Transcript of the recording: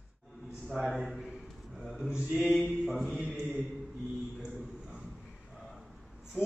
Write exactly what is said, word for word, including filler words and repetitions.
И стали э, друзей, фамилии и как бы там.